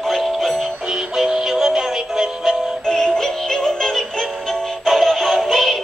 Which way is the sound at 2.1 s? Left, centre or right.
Centre.